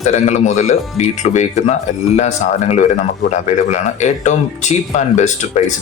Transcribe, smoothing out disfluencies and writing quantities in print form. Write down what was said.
തരങ്ങൾ മുതൽ വീട്ടിലുപയോഗിക്കുന്ന എല്ലാ സാധനങ്ങളും വരെ നമുക്കിവിടെ അവൈലബിൾ ആണ്. ഏറ്റവും cheap and best price.